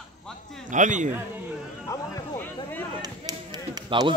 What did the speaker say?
Nadie. La última.